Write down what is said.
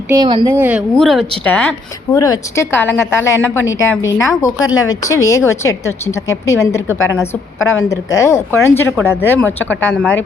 வந்து ஊற வச்சுட்டேன். ஊற வச்சுட்டு காலங்காத்தால என்ன பண்ணிட்டேன் அப்படின்னா குக்கரில் வச்சு வேக வச்சு எடுத்து வச்சுருக்கேன். எப்படி வந்திருக்கு பாருங்கள், சூப்பராக வந்திருக்கு. குழஞ்சிடக்கூடாது மொச்சக்கொட்டை அந்த மாதிரி.